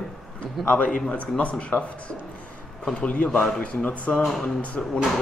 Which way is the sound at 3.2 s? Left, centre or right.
Left.